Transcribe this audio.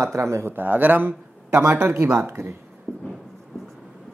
मात्रा में होता है। अगर हम टमाटर की बात करें,